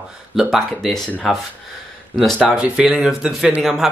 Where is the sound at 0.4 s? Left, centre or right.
Centre.